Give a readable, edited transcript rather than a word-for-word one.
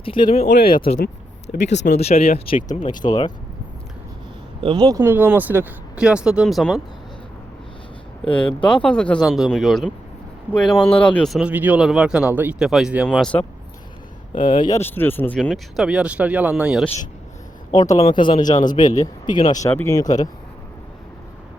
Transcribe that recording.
Çektiklerimi oraya yatırdım. Bir kısmını dışarıya çektim nakit olarak. Walken uygulamasıyla kıyasladığım zaman daha fazla kazandığımı gördüm. Bu elemanları alıyorsunuz. Videoları var kanalda. İlk defa izleyen varsa. Yarıştırıyorsunuz günlük. Tabi yarışlar yalandan yarış. Ortalama kazanacağınız belli. Bir gün aşağı, bir gün yukarı.